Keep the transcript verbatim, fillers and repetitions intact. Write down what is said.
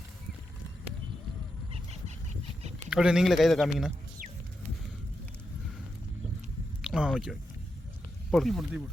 அப்படியே நீங்களே கையில் காமிங்கண்ணா. ஆ, ஓகே ஓகே, போடு.